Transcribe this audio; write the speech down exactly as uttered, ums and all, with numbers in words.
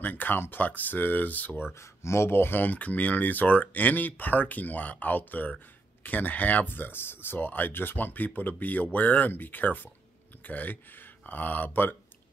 Complexes or mobile home communities or any parking lot out there can have this. So I just want people to be aware and be careful. Okay. Uh, but